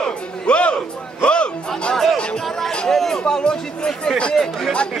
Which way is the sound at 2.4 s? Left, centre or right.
Centre.